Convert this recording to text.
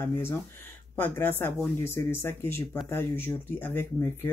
Maison. Par grâce à bon Dieu, c'est de ça que je partage aujourd'hui avec mes cœurs.